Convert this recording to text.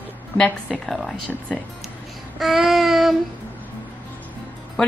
Mexico, I should say. What